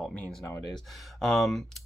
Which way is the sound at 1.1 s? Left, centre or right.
Centre.